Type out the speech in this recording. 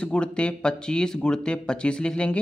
गुणते 25 गुणते 25 लिख लेंगे।